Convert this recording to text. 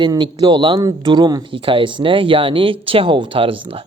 Derinlikli olan durum hikayesine, yani Çehov tarzına.